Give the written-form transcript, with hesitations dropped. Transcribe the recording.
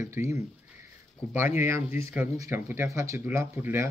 Cheltuim. Cu banii ăia am zis că, nu știu, am putea face dulapurile.